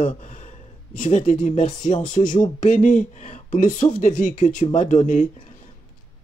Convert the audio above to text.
Je vais te dire merci en ce jour béni pour le souffle de vie que tu m'as donné.